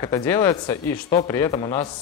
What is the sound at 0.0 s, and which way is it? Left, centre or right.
Speech, centre.